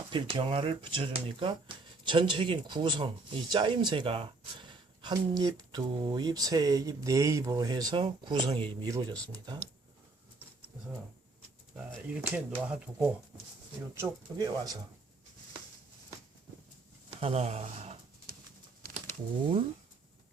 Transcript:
필 경화를 붙여주니까 전체적인 구성, 이 짜임새가 한 잎, 두 잎, 세 잎, 네 잎으로 해서 구성이 이루어졌습니다. 그래서 이렇게 놔두고 이쪽에 와서 하나, 둘,